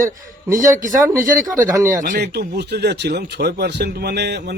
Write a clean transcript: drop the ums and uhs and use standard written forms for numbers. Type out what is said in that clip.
নিজের কিষান নিজেরই কাটে ধান নিয়ে যাচ্ছে। মানে একটু বুঝতে চাচ্ছিলাম, 6% মানে।